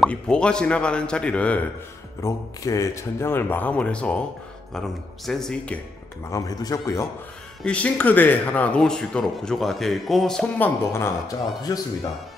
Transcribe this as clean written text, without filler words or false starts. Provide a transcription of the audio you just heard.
이 보가 지나가는 자리를 이렇게 천장을 마감을 해서 나름 센스 있게 이렇게 마감해 두셨고요. 이 싱크대 하나 놓을 수 있도록 구조가 되어 있고 선반도 하나 짜 두셨습니다.